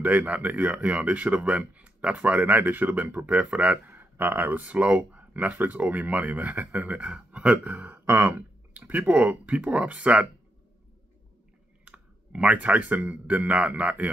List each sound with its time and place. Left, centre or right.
0.0 s speech: right
11.8 s speech: centre